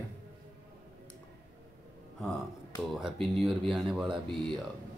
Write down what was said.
हाँ, तो happy new year भी आने वाला अभी।